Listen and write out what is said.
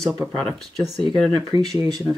Up a product, just so you get an appreciation of